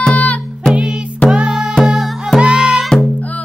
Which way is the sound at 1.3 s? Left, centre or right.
Centre.